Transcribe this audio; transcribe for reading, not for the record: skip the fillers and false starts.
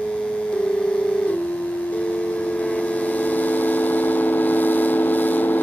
(no speech)